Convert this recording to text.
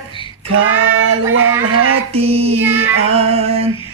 Kalwalhatian.